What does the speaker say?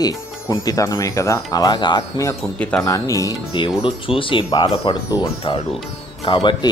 కుంటితనమే కదా. అలాగే ఆత్మీయ కుంటితనాన్ని దేవుడు చూసి బాధపడుతూ ఉంటాడు. కాబట్టి.